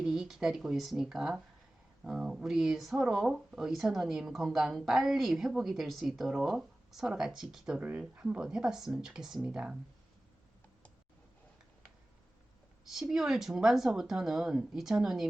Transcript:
기다리고 있으니까 우리 서로 이찬호님 건강 빨리 회복이 될 수 있도록 서로 같이 기도를 한번 해봤으면 좋겠습니다. 12월 중반서부터는 이찬호님.